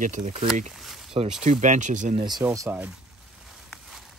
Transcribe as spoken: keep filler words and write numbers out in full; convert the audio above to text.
Get to the creek. So there's two benches in this hillside.